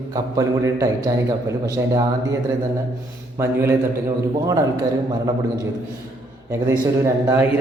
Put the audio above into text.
കപ്പലും കൂടിയാണ് ടൈറ്റാനിക് കപ്പൽ. പക്ഷേ അതിന്റെ ആദ്യ യാത്രയിൽ തന്നെ മഞ്ഞുമലയിൽ തട്ടുകയും ഒരുപാട് ആൾക്കാർ മരണപ്പെടുകയും ചെയ്തു. ഏകദേശം ഒരു 2000.